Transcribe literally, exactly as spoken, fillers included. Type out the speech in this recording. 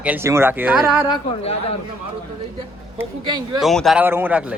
કેલ્સી હું રાખી. તારે આ રાખવાનું, આ તારું. મારું તો લઈ જા. ખોખું ક્યાં ગયું? તો હું તારા વાર હું રાખ લઈ.